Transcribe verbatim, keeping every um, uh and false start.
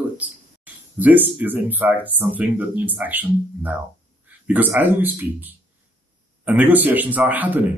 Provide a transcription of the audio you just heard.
This is in fact something that needs action now. Because as we speak, negotiations are happening.